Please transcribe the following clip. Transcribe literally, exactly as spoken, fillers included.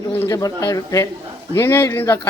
ಹಿಂಗೆ ಬರ್ತಾ ಇರುತ್ತೆ. ನೀನೇ ಇಲ್ಲಿಂದ.